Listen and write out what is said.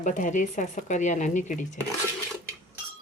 બધા રેસા સકરિયાના નીકળી જાય.